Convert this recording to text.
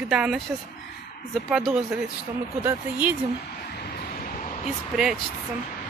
Да, она сейчас заподозрит, что мы куда-то едем, и спрячется.